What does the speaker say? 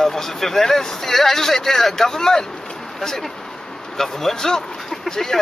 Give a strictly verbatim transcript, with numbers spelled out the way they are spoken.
Was a film. And then I just said, there's a government. I said, government so? I said, yeah.